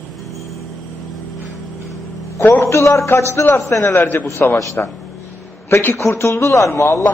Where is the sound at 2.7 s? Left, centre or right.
Left.